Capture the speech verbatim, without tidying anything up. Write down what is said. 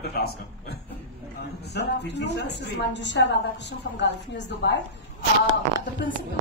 The task. Uh, sir, Good afternoon. This is Manjusha Radhakrishnan from Gulf News, Dubai. Uh, the principal.